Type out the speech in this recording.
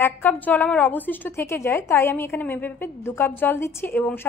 1 cup জল আমার অবশিষ্ট থেকে যায়, তাই আমি এখানে মেপে মেপে 2 কাপ জল দিচ্ছি এবং